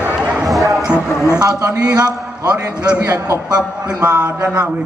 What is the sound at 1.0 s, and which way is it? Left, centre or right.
Speech, left.